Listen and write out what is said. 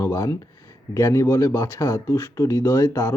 জ্ঞানী বলে বাছা তুষ্ট হৃদয় তার।